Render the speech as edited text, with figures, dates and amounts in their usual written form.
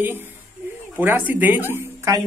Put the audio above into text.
Por acidente, caiu.